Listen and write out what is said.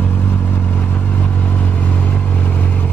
(no speech)